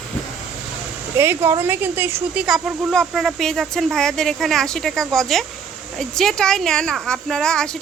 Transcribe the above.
এই গরমে কিন্তু এই সুতি কাপড়গুলো আপনারা পেয়ে যাচ্ছেন ভাইয়াদের এখানে 80 টাকা গজে। যেটাই নেন আপনারা 80।